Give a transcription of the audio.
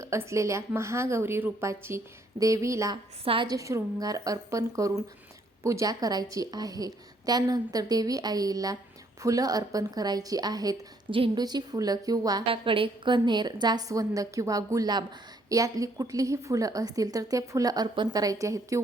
असलेल्या महागौरी रूपाची देवीला साज शृंगार अर्पण करून पूजा करायची आहे. त्यानंतर देवी आईला फुलं अर्पण करायची आहेत. झेंडूची फुलं किंवा त्याकडे कण्हेर, जास्वंद किंवा गुलाब यातली कुठलीही फुलं असतील तर ते फुलं अर्पण करायची आहेत. किंवा.